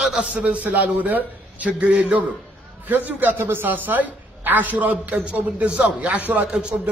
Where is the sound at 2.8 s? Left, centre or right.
Right.